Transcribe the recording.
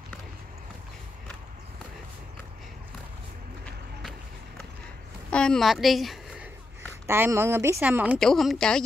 Ơi mệt đi. Tại mọi người biết sao mà ông chủ không trở.